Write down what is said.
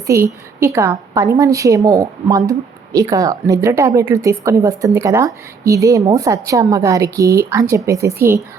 ఇక పని మనిషి ఏమో మందు ఇక నిద్ర ట్యాబ్లెట్లు తీసుకొని వస్తుంది కదా, ఇదేమో సత్యమ్మ గారికి అని చెప్పేసేసి.